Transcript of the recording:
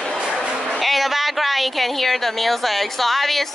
In the background, you can hear the music. So obviously,